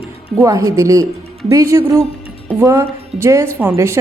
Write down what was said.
ग्वाही दिली. Busy group व JS foundation.